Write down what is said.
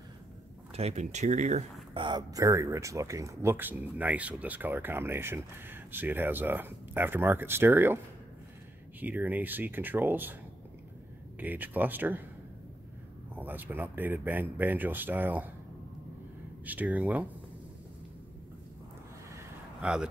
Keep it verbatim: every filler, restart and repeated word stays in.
Type interior, uh, very rich looking, looks nice with this color combination. See, it has a aftermarket stereo, heater and A C controls, gauge cluster. All that's been updated, ban banjo style steering wheel. Uh, the